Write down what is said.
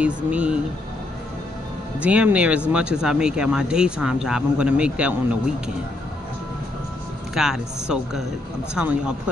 Me damn near as much as I make at my daytime job. I'm going to make that on the weekend. God is so good. I'm telling y'all, put